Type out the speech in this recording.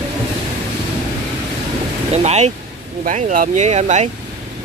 Anh Bảy, bán lồm gì anh Bảy?